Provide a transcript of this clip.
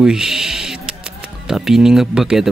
Wih, tapi ini ngebug ya.